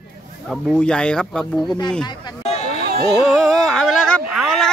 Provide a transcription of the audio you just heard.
ปลาบูใหญ่ครับปลาบูก็มี โอ้โหเอาไปแล้วครับเอาแล้ว